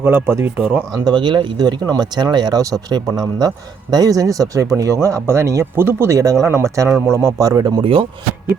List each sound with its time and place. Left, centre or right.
0.0 s speech: right
0.9 s speech: right
2.6 s a man's voice: right
2.9 s a man's voice: right